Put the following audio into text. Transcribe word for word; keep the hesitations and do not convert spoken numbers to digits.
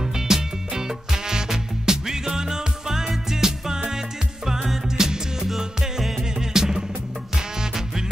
We gonna fight it, fight it, fight it to the end. We